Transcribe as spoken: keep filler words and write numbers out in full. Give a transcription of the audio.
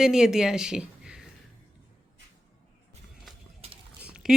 নিয়ে দিয়ে আসি। কি?